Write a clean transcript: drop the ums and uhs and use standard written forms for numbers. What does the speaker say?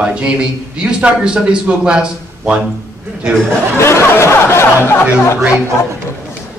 By Jamie, do you start your Sunday school class? 1, 2, 1, 2, 3, 4.